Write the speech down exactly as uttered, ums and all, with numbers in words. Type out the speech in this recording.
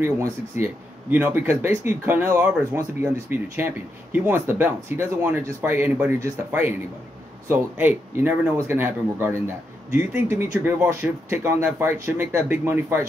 Or one sixty-eight. You know, because basically Canelo Alvarez wants to be undisputed champion. He wants the balance. He doesn't want to just fight anybody just to fight anybody. So, hey, you never know what's gonna happen regarding that. Do you think Dmitry Bivol should take on that fight? Should make that big money fight?